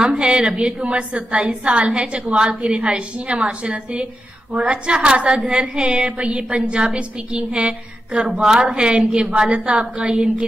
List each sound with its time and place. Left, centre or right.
0.0 s a woman's voice: right